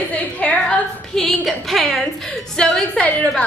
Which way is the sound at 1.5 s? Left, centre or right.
Centre.